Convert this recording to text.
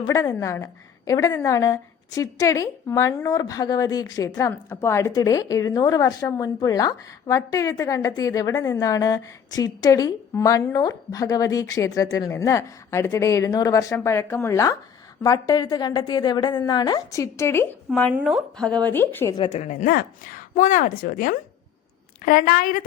എവിടെ നിന്നാണ്? എവിടെ നിന്നാണ്? ചിറ്റടി മണ്ണൂർ ഭഗവതി ക്ഷേത്രം. അപ്പോൾ അടുത്തിടെ 700 വർഷം മുൻപുള്ള വട്ടെഴുത്ത് കണ്ടെത്തിയത് എവിടെ നിന്നാണ്? ചിറ്റടി മണ്ണൂർ ഭഗവതി ക്ഷേത്രത്തിൽ നിന്ന്. അടുത്തിടെ 700 വർഷം പഴക്കമുള്ള വട്ടെഴുത്ത് കണ്ടെത്തിയത് എവിടെ നിന്നാണ്? ചിറ്റടി മണ്ണൂർ ഭഗവതി ക്ഷേത്രത്തിൽ നിന്ന്. മൂന്നാമത്തെ ചോദ്യം, 2000.